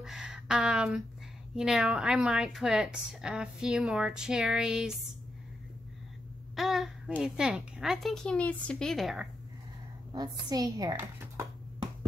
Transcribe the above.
You know, I might put a few more cherries. What do you think? I think he needs to be there. Let's see here.